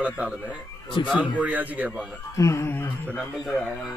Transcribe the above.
வளர்த்தாலுமே ஒரு 4 கோழியாச்சும் கேட்பாங்க. இப்போ நம்மள்த.